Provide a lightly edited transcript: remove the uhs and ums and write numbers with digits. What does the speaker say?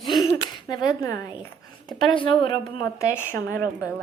Не видно їх. Тепер знову робимо те, що ми робили.